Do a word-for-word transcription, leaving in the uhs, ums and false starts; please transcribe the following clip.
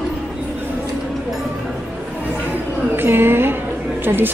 Oke, jadi.